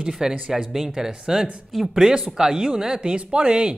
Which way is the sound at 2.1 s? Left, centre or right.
Centre.